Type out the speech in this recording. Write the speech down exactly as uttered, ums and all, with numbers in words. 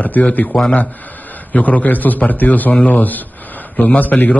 Partido de Tijuana, yo creo que estos partidos son los, los más peligrosos.